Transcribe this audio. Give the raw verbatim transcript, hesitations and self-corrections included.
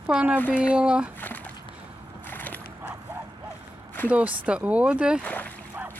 Pana bijela, dosta vode.